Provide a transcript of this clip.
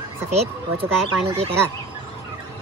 सफ़ेद हो चुका है पानी की तरह।